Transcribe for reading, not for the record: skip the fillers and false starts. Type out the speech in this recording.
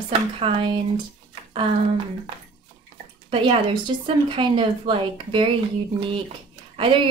Some kind. But yeah, there's just some kind of like very unique, either.